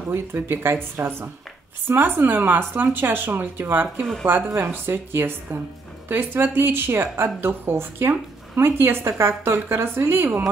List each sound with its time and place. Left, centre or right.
0.1 s speech: right